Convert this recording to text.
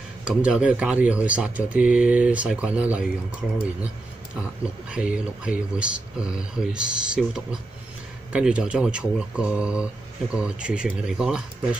咁就跟住加啲嘢去殺咗啲細菌啦，例如用 chlorine 啦，啊氯氣會去消毒啦。跟住就將佢儲落一個儲存嘅地方啦。